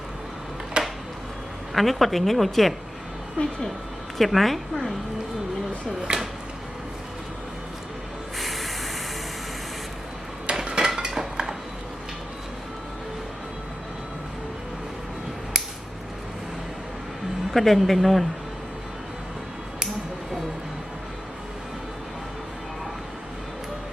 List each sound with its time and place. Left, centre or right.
0.8 s a sound: right
1.7 s a woman's voice: centre
3.4 s speech: left
4.2 s a woman's voice: centre
6.1 s music: right
8.4 s spray: centre
10.5 s cutlery: centre
17.5 s a woman's voice: centre